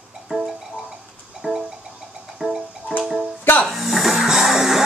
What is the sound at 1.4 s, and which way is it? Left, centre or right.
Music, right.